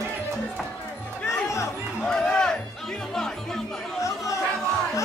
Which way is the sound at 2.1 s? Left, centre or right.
Centre.